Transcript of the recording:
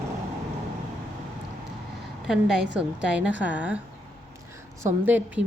ท่านใดสนใจนะคะ สมเด็จพิมพ์